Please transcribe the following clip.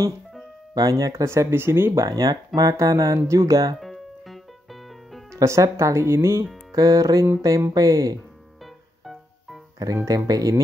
Banyak resep di sini, banyak makanan juga. Resep kali ini kering tempe. Kering tempe ini.